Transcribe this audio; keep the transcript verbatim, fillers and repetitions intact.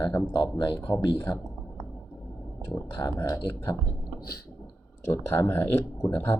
คำตอบในข้อ B ครับ โจทย์ถามหา x ครับ โจทย์ถามหา x คุณภาพ